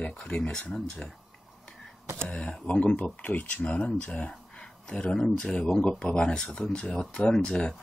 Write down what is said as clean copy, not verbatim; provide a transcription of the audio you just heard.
그림에서는 이제 원근법도 있지만은 이제 때로는 이제 원근법 안에서도 이제 어떠한 이제